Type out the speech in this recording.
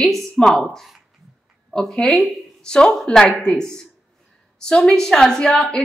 Baby's mouth. Okay, so like this. So Miss Shaziya,